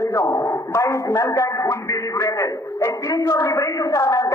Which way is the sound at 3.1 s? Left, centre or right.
Left.